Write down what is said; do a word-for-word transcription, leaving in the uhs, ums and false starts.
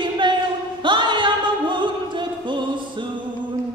Female, I am a wounded full soon.